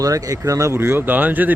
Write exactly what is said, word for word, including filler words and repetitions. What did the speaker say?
Olarak ekrana vuruyor. Daha önce de